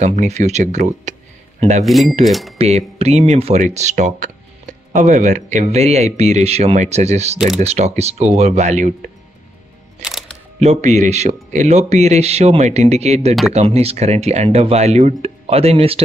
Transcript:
Company future growth and are willing to pay a premium for its stock. However, a very high PE ratio might suggest that the stock is overvalued. Low PE ratio. A low PE ratio might indicate that the company is currently undervalued or the investor